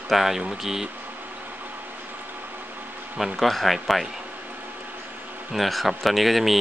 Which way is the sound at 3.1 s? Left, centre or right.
Centre.